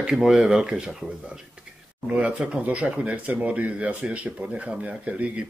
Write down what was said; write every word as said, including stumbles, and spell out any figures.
Také moje veľké šachové zážitky. No ja celkom zo šachu nechcem odísť, ja si ešte ponechám nejaké ligy.